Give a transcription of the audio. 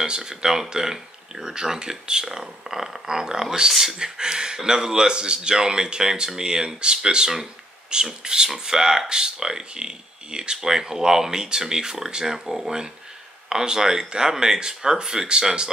If it don't, then you're a drunkard, so I don't gotta listen to you. Nevertheless, this gentleman came to me and spit some facts. Like he explained halal meat to me, for example, when I was like, that makes perfect sense.